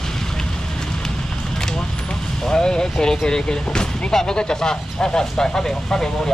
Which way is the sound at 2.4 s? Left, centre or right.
Centre.